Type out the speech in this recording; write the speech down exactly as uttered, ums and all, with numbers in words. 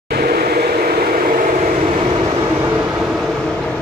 (no speech)